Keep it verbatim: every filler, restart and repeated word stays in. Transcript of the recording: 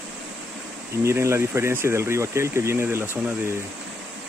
Y miren la diferencia del río aquel que viene de la zona de,